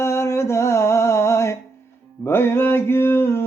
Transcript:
Böyle gül.